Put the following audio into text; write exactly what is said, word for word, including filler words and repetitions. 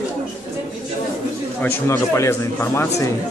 Очень много полезной информации.